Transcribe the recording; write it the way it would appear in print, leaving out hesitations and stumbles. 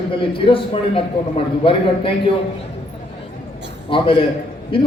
ಚಿರಸ್ಮರಣೆ ನಾಟಕವನ್ನು ಮಾಡಿದ್ವಿ. Very good, thank you. ಆಮೇಲೆ ಇನ್ನು.